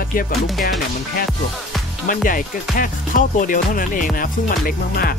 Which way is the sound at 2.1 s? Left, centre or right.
Left.